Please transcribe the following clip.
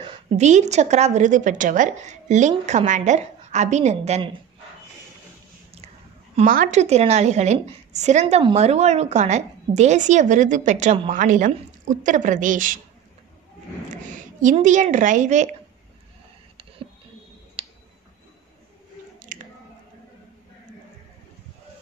வீர் சக்ரா விருது பெற்றவர் link commander Abhinandan. மாற்றுத்திறனாளிகளின் சிறந்த மறுவாழ்வுக்கான தேசிய விருது பெற்ற மாநிலம் உத்தரப்பிரதேஷ். Indian railway.